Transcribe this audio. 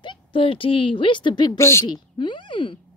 Big birdie. Where's the big birdie?